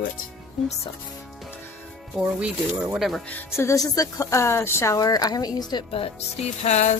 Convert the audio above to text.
It himself, or we do, or whatever. So this is the shower. I haven't used it, but Steve has.